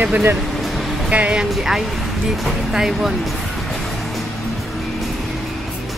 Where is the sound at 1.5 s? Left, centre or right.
Centre.